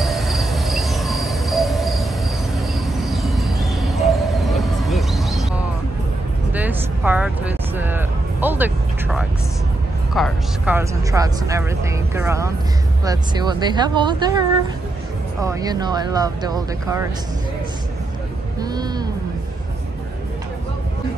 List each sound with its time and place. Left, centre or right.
0.0 s cricket: centre
2.9 s a sound: centre
6.5 s music: centre
10.1 s speech: centre
15.4 s speech: centre
18.6 s vehicle: centre